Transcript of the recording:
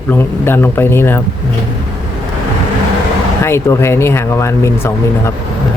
ลงดันลงไปนี้นะครับ ให้ตัวแพนี้ห่างประมาณมิล2 มิลนะครับ